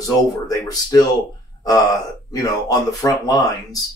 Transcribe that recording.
over. They were still, on the front lines.